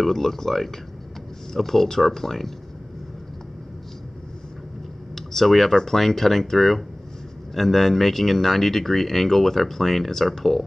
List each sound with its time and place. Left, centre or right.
0.0 s speech: centre
5.1 s speech: centre